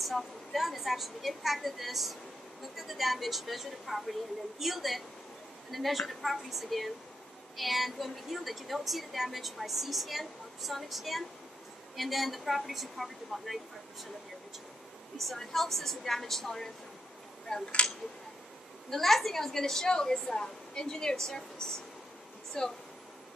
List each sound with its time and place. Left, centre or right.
0.0 s a woman's voice: centre
15.1 s a woman's voice: centre
18.9 s a woman's voice: centre